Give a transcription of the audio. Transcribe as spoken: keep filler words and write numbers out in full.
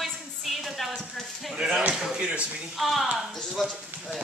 Boys can see that that was perfect. Put it on your computer, sweetie. Um. This is what you.